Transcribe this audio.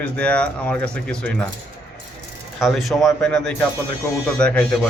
দেয়া আমার কাছে কিছুই না, খালি সময় পাই না দেখে আপনাদের কবুতর দেখাইতে পারি।